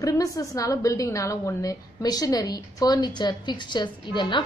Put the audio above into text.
ப்ரிமிசஸ்னாலும் பில்டிங்னாலும் ஒன்று, machinery, furniture, fixtures இதெல்லாம்.